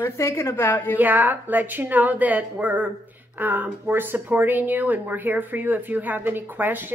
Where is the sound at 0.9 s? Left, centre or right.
Right.